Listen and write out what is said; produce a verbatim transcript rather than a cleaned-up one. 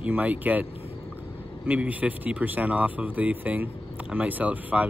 You might get maybe fifty percent off of the thing. I might sell it for five.